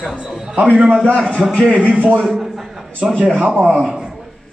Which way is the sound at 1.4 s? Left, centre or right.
Centre.